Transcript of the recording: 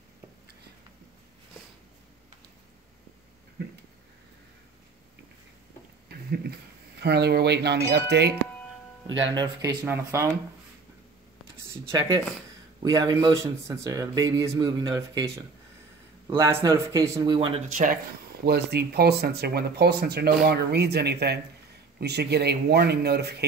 Currently, we're waiting on the update. We got a notification on the phone. So check it. We have a motion sensor. The baby is moving notification. The last notification we wanted to check was the pulse sensor. When the pulse sensor no longer reads anything, we should get a warning notification.